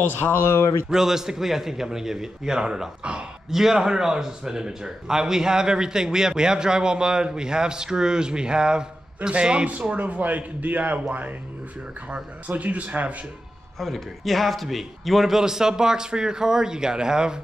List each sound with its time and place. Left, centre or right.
0.1 s speech: left
0.8 s speech: centre
3.4 s speech: centre
9.8 s speech: right
12.4 s speech: right
13.7 s speech: centre